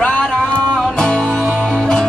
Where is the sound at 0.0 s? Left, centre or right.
Left.